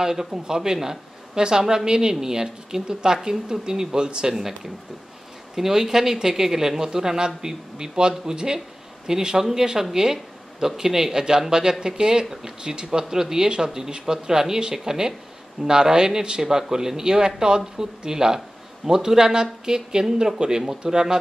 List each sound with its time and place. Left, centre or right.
0.0 s speech: centre
5.6 s speech: centre